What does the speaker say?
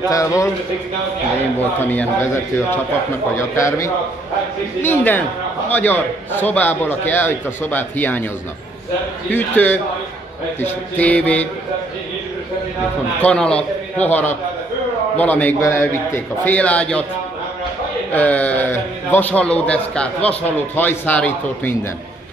Hotelból, én voltam ilyen vezető a csapatnak, vagy akármi. Minden magyar szobából, aki elhagyta a szobát, hiányoznak. Hűtő, kis tévé, kanalak, poharak, valamelyikből elvitték a félágyat, vasallódeszkát, vasallót, hajszárítót, minden.